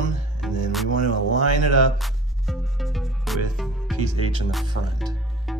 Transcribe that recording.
And then we want to align it up with piece H in the front.